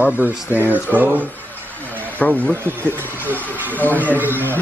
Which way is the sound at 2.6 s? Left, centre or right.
Right.